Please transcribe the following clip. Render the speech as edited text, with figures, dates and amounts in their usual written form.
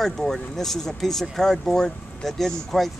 Cardboard, and this is a piece of cardboard that didn't quite